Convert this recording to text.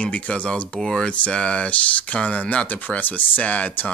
Because I was bored slash kind of not depressed but sad time.